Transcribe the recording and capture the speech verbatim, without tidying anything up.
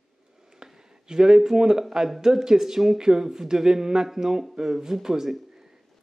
Je vais répondre à d'autres questions que vous devez maintenant euh, vous poser.